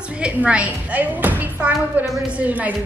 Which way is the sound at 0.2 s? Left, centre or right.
Right.